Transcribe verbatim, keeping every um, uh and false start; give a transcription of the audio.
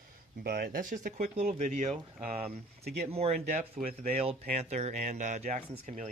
But that's just a quick little video. Um, to get more in depth with Veiled, Panther, and uh, Jackson's Chameleon.